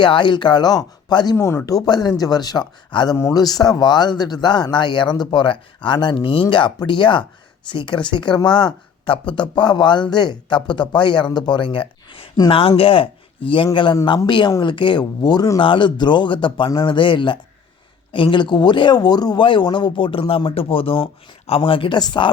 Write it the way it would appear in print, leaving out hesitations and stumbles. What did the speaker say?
ஆயுள் காலம் 13 to 15 வருஷம். அதை முழுசாக வாழ்ந்துட்டு தான் நான் இறந்து போகிறேன். ஆனால் நீங்கள் அப்படியா? சீக்கிரம் சீக்கிரமாக தப்பு தப்பாக வாழ்ந்து தப்பு தப்பாக இறந்து போகிறீங்க. நாங்கள் எங்களை நம்பியவங்களுக்கு ஒரு நாள் துரோகத்தை பண்ணினதே இல்லை. எங்களுக்கு ஒரே ஒரு ரூபாய் உணவு போட்டிருந்தா மட்டும் போதும், அவங்கக்கிட்ட.